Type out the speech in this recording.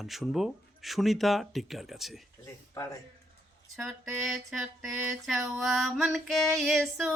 শুনবো সুনিতা টিক্কার কাছে। छोटे छोटे छुआ मन के यीशु।